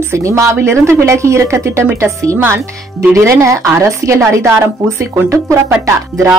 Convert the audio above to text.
சினிமாவிலிருந்து விலகி இருக்க திட்டமிட்ட சீமான் திடீரென அரசியல் அரிதாரம் பூசிக்கொண்டு புறப்பட்டார்.